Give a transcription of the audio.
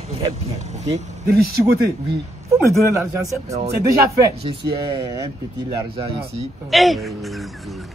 Très bien, ok? De lui chicoter? Oui. Faut me donner l'argent, c'est déjà fait. Je suis un petit l'argent ici.